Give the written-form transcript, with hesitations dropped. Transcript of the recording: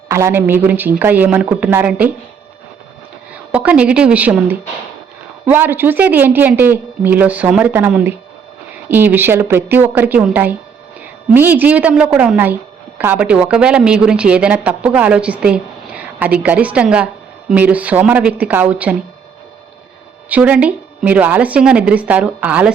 అలానే మీ గురించి ఇంకా ఏమనుకుంటున్నారంటే ఒక నెగిటివ్ విషయం ఉంది. వారు చూసేది ఏంటి అంటే మీలో సోమరితనం ఉంది. ఈ విషయాలు ప్రతి ఒక్కరికి ఉంటాయి, మీ జీవితంలో కూడా ఉన్నాయి. కాబట్టి ఒకవేళ మీ గురించి ఏదైనా తప్పుగా ఆలోచిస్తే అది గరిష్టంగా మీరు సోమర వ్యక్తి కావచ్చని. చూడండి, మీరు ఆలస్యంగా నిద్రిస్తారు,